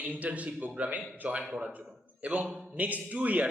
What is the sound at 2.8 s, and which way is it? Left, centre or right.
Speech, right.